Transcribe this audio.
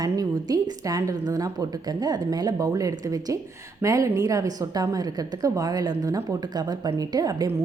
தண்ணி ஊற்றி ஸ்டாண்ட் இருந்ததுன்னா போட்டுக்கோங்க. அது மேலே பவுல் எடுத்து வச்சு மேலே நீராவி சொட்டாமல் இருக்கிறதுக்கு வாழை இருந்ததுன்னா போட்டு கவர் பண்ணிவிட்டு அப்படியே.